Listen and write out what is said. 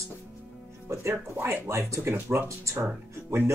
But their quiet life took an abrupt turn when